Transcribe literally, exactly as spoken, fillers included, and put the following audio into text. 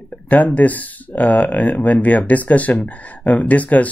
Done this uh, when we have discussion uh, discussed.